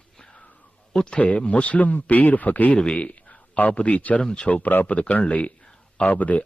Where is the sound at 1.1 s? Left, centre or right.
Left.